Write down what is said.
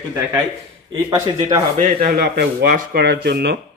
একটু দেখাই, এই পাশে যেটা হবে এটা হলো আপনার ওয়াশ করার জন্য।